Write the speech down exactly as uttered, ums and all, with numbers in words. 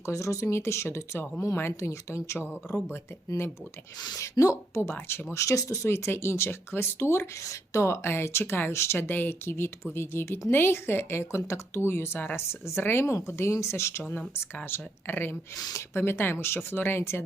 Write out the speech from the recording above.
Зрозуміти, що до цього моменту ніхто нічого робити не буде. Ну, побачимо. Що стосується інших квестур, то е, чекаю ще деякі відповіді від них. Е, контактую зараз з Римом, подивимося, що нам скаже Рим. Пам'ятаємо, що Флоренція.